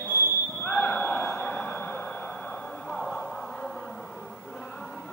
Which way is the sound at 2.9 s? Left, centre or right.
Centre.